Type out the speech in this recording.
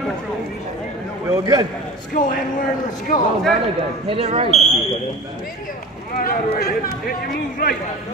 Yo, good. Let's go, Edward. Let's go. No, not again. Hit it right. Come on, Edward. Hit your moves right.